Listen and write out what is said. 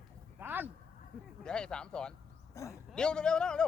เดี๋ยวให้สามสอน เดี๋ยวเร็วๆนะเร็ว